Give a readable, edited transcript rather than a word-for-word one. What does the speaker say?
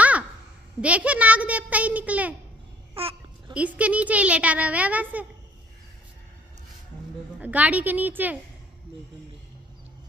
हाँ, देखे नाग देवता ही निकले, इसके नीचे ही लेटा रहे वैसे, गाड़ी के नीचे।